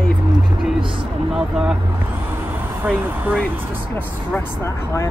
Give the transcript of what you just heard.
Even introduce another frame of brood. It's just going to stress that hive.